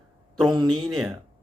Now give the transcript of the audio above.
ตรงนี้เนี่ย